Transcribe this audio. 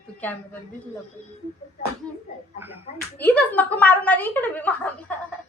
तू camera दिसला पाहिजे. इथंच नको मारू ना, इकडे बी मार.